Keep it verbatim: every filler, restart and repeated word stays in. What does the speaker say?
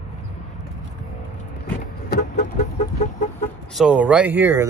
So right here,